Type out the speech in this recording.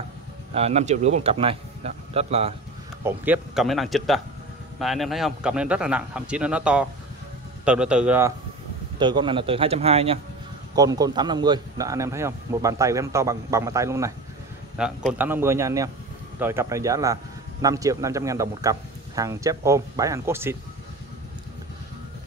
5,5 triệu một cặp này. Đó, rất là khủng khiếp, cầm lên nặng chịch ra. Này anh em thấy không, cầm lên rất là nặng, thậm chí là nó to. Từ con này là từ 220 nha. Côn 850. Đó, anh em thấy không, một bàn tay của em to bằng bàn tay luôn này. Đó, côn 850 nha anh em. Rồi cặp này giá là 5.500.000 đồng một cặp, hàng chép ôm, bái Hàn Quốc xịn.